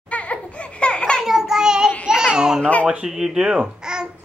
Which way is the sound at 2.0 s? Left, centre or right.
Centre.